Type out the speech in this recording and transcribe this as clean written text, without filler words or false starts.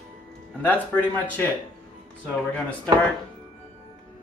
And that's pretty much it. So we're gonna start.